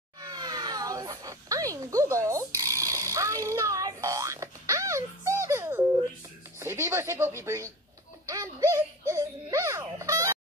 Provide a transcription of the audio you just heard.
I'm Google. I'm not. I'm Sibu. And this is Mel.